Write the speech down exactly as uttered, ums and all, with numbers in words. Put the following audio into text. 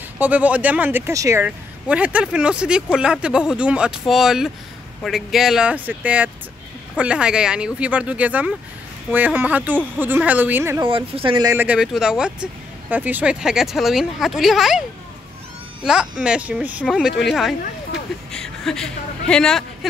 هو بيبقى قدام عند الكاشير. والحتة اللي في النص دي كلها بتبقى هدوم أطفال ورجاله ستات كل حاجة يعني. وفي برضو جزم، وهم حطوا هدوم هالوين اللي هو الفستان اللي ليلى جابته دوت. ففي شوية حاجات هالوين. هتقولي hi؟ لا ماشي، مش مهم تقولي hi. هنا.